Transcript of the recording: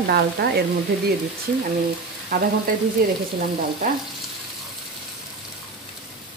ডালটা এর মধ্যে দিয়ে দিচ্ছি। আমি আধা ঘন্টায় ভিজিয়ে রেখেছিলাম ডালটা।